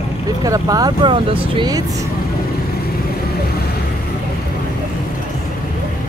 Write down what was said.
We've got a barber on the streets.